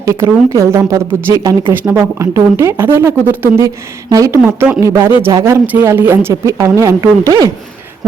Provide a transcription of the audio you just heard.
ఇక రూమ్కి వెళ్దాం పద బుజ్జి అని కృష్ణబాబు అంటూ ఉంటే అదెలా కుదురుతుంది, నైట్ మొత్తం నీ భార్య జాగారం చేయాలి అని చెప్పి అవని అంటూ ఉంటే.